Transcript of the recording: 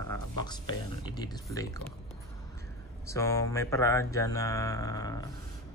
Box pa yan, i-display ko. So may paraan dyan na.